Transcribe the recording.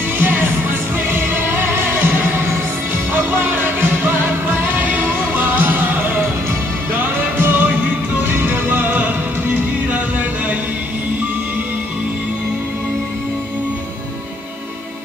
Yes, my sweetest, I wanna get back where you are. 誰も一人では生きられない。